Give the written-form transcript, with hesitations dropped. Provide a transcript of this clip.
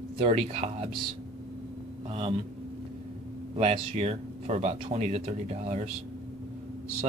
30 cobs last year for about $20 to $30. So.